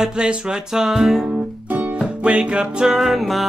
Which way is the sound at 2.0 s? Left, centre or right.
Centre.